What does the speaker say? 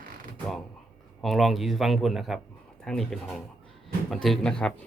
กล้องห้องรองอยู่ฝั่งพุ่นนะครับทางนี้เป็นห้อง บันทึกนะครับ